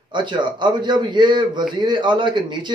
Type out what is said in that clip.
अच्छा, अब जब ये वजीर आला के नीचे।